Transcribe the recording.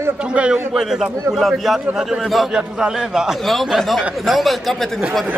Chunga hiyo umbwa inaweza kukula viatu. Unajua umevaa viatu za leather. Naomba carpet nifuate.